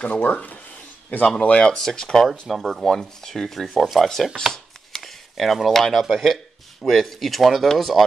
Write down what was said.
Going to work is I'm going to lay out 6 cards numbered 1, 2, 3, 4, 5, 6. And I'm going to line up a hit with each one of those.